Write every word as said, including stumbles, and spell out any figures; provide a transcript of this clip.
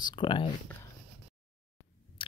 Subscribe.